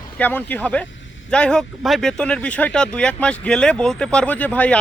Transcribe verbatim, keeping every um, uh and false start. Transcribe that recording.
কেমন কি হবে। যাই হোক ভাই, বেতনের বিষয়টা দুই এক মাস গেলে বলতে পারবো যে ভাই।